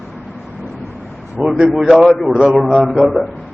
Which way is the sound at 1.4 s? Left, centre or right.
Right.